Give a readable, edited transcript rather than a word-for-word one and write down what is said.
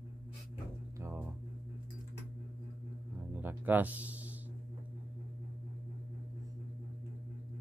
Oh. Ang lakas.